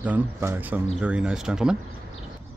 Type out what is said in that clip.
Done by some very nice gentlemen.